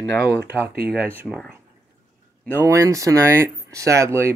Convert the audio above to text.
And I will talk to you guys tomorrow. No wins tonight, sadly,